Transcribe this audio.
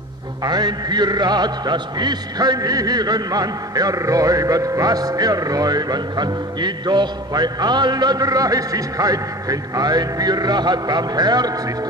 Ein Pirat, das ist kein Ehrenmann, er räubert, was er räubern kann. Jedoch bei aller Dreistigkeit kennt ein Pirat Barmherzigkeit.